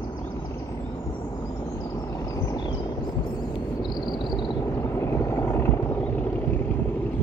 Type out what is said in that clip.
(no speech)